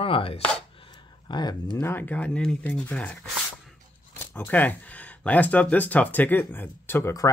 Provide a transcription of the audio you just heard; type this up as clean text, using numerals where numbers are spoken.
I have not gotten anything back. Okay, last up, this tough ticket. I took a crack.